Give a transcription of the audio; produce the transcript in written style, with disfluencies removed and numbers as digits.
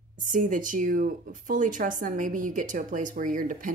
see that you fully trust them. Maybe you get to a place where you're dependent.